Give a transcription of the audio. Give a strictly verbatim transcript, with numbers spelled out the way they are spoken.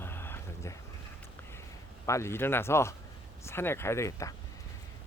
아, 그래서 이제 빨리 일어나서 산에 가야 되겠다.